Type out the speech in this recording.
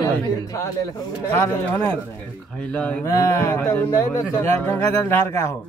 खा ले होने खैला। गंगा जल ढार का हो।